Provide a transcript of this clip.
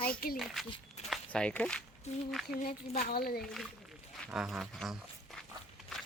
Cycle घेतली. Cycle? चिन्हातली भावाला द्यायची. हां हां हां.